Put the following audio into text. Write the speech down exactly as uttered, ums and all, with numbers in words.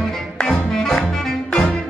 (no speech)